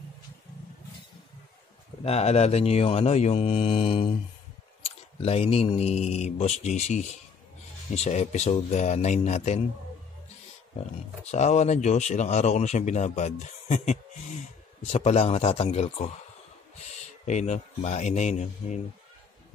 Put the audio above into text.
Naaalala nyo yung ano, yung lining ni Boss JC yung sa episode 9 natin. Sa awa ng Diyos, ilang araw ko na siyang binabad. Isa pa lang natatanggal ko. Ayun, no? Kumain na yun, no? Ayun.